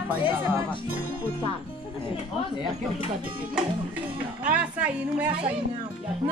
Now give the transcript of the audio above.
Faz a vassoura. É aquele que tá Açaí, não é açaí, não.